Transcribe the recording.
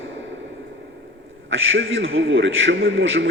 А що він говорить? Що ми можемо